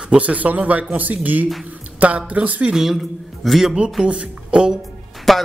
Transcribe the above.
Você só não vai conseguir estar transferindo via Bluetooth ou para